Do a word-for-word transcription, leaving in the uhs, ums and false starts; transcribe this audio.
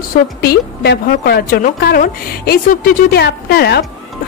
সোপটি ব্যবহার করার জন্য, কারণ এই সোপটি যদি আপনারা